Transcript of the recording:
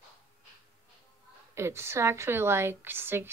It's actually like 6.